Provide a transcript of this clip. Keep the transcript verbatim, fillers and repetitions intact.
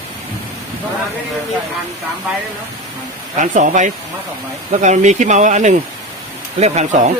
มีผ่านสามใบเลยเนาะ ขันสองไป มาสองใบ แล้วก็มีขี้เมาอันหนึ่งเรียกขันสอง